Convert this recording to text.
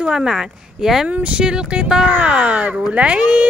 معا. يمشي القطار ليلا.